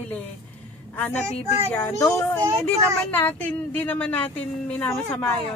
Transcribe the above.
Nabibigyan. Though hindi naman natin minamasama yun.